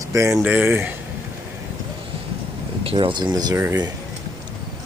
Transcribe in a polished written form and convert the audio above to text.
Band Day in Carrollton, Missouri.